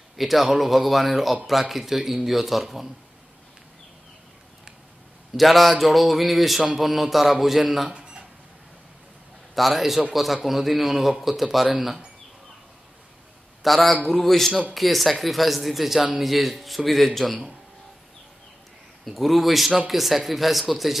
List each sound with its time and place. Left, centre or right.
0.1 s speech: centre
5.3 s speech: centre
7.9 s a sound: right
9.6 s speech: centre
13.6 s a man's voice: centre
19.0 s speech: centre